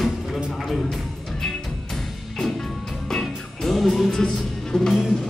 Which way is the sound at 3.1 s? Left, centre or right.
Centre.